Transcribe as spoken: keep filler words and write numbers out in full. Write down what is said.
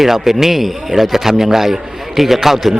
เราเป็นหนี้เราจะทำอย่างไรที่จะเข้าถึง